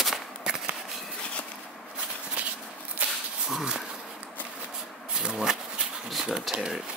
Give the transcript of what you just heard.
You know what? I'm just gonna tear it.